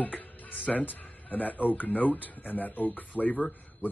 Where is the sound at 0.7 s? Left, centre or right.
Centre.